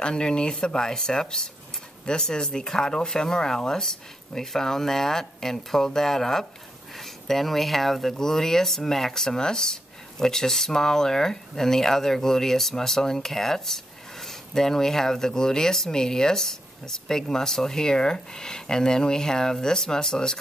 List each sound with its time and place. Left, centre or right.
0.0 s speech: centre